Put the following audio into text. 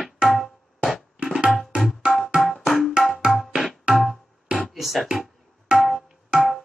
इस।